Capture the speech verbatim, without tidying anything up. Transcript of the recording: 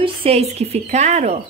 Os seis que ficaram, ó,